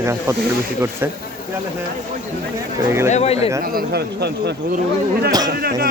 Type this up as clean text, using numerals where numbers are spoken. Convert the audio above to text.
কত করে বিক্রি করছে। তো এগুলো কিন্তু কাকার।